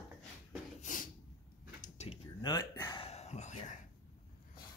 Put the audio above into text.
Take your nut. Well, here.